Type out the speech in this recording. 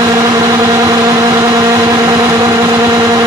(no speech)